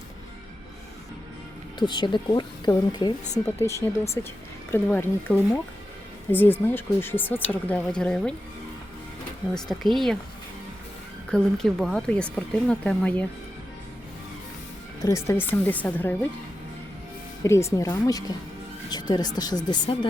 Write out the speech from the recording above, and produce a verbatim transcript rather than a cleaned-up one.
Тут ще декор, килимки симпатичні досить. Придверний килимок зі знижкою шістсот сорок дев'ять гривень. І ось такий є. Килимків багато, є спортивна тема є. триста вісімдесят гривень. Різні рамочки. чотириста шістдесят.